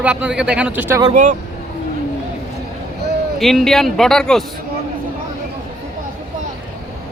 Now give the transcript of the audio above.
আপনাদেরকে দেখানোর চেষ্টা করব Indian border cross.